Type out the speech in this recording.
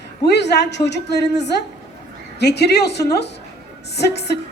Bu yüzden çocuklarınızı getiriyorsunuz, sık sık.